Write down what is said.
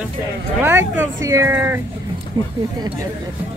Michael's here.